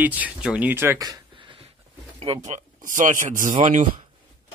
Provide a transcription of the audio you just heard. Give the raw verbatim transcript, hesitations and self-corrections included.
Ciągniczek. Bo sąsiad dzwonił.